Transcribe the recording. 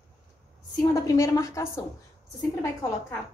Em cima da primeira marcação. Você sempre vai colocar